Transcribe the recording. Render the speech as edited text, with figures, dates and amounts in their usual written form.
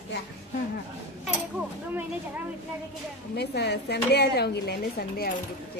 देखो, 2 महीने जा रहा हूँ, इतना लेके जाना। मैं संडे आ जाऊंगी लेने, संडे आऊंगी तुझे।